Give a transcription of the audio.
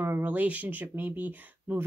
A relationship, maybe moving.